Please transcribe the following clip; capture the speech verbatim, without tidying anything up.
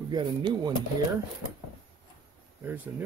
We've got a new one here. There's a new